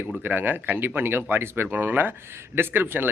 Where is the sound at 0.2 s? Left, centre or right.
Right.